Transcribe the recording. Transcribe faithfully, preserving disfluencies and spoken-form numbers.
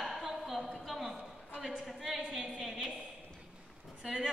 本校副顧問小渕勝則先生です。それで